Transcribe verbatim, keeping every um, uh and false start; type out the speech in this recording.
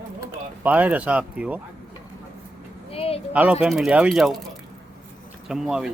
પાયરે શાક થયું હો. હાલો ફેમિલી, આવી જાઓ, જમવા આવી.